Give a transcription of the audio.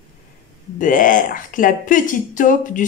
Berk, la petite taupe du